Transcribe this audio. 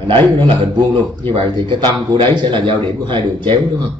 Đáy của nó là hình vuông luôn. Như vậy thì cái tâm của đáy sẽ là giao điểm của hai đường chéo đúng không?